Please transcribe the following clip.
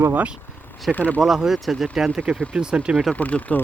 পূর্বাভাস, সেখানে বলা হয়েছে যে 10 থেকে 15 সেন্টিমিটার পর্যন্ত।